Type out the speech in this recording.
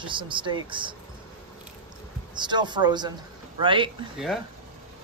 Just some steaks. Still frozen, right? Yeah.